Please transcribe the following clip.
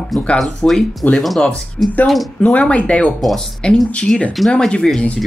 No caso foi o Lewandowski. Então, não é uma ideia oposta, é mentira. Não é uma divergência de